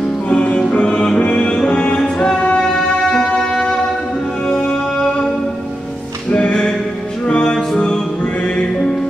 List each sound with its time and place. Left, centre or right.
0.3 s music: left
2.0 s music: centre
7.2 s music: left
7.5 s music: centre